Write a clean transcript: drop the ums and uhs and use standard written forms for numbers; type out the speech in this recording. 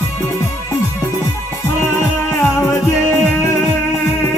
આવજે.